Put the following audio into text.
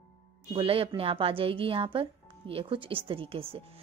गोलाई अपने आप आ जाएगी यहाँ पर, ये कुछ इस तरीके से।